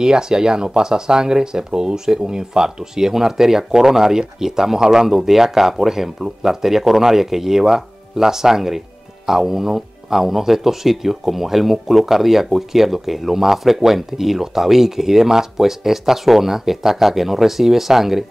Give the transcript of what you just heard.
Y hacia allá no pasa sangre, se produce un infarto. Si es una arteria coronaria, y estamos hablando de acá, por ejemplo, la arteria coronaria que lleva la sangre a unos de estos sitios, como es el músculo cardíaco izquierdo, que es lo más frecuente, y los tabiques y demás, pues esta zona que está acá, que no recibe sangre,